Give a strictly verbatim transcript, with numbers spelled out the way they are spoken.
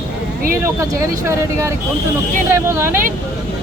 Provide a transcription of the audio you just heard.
మీరు ఒక జగదీశ్వర్ రెడ్డి గారి గొంతు నొక్కిండ్రేమో కానీ.